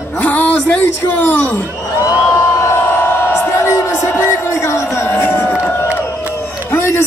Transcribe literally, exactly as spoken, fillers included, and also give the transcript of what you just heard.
Aha, zdravíčko! Zdravíme se po několikáté. Helejte.